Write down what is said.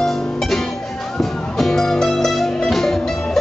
(no speech)